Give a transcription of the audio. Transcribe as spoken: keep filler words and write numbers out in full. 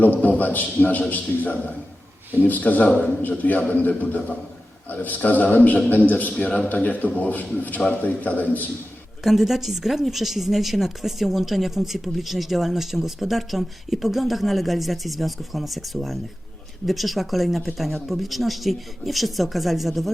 Lobbować na rzecz tych zadań. Ja nie wskazałem, że to ja będę budował, ale wskazałem, że będę wspierał, tak jak to było w, w czwartej kadencji. Kandydaci zgrabnie prześliznęli się nad kwestią łączenia funkcji publicznej z działalnością gospodarczą i poglądach na legalizację związków homoseksualnych. Gdy przyszła kolej na pytania od publiczności, nie wszyscy okazali zadowolenie.